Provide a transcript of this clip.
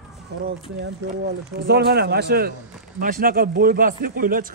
Tarozisini ham ko'rib olish. Misol mana shunaqa bo'y bastli qo'ylar.